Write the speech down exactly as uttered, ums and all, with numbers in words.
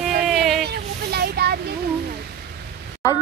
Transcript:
मेरे मुंह पे लाइट आ रही है।